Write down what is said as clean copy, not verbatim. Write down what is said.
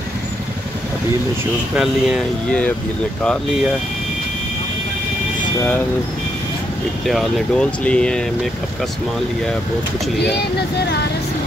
अदील ने शूज़ पहन लिए हैं, ये अदील ने कार ली है। सर इब्तिहाल ने डोल्स लिए हैं, मेकअप का सामान लिया है, बहुत कुछ लिया है। नजर आ रहा।